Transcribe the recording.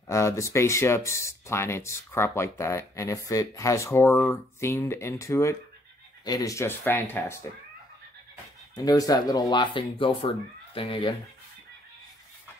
The spaceships, planets, crap like that. And if it has horror themed into it, it is just fantastic. And there's that little laughing gopher thing again.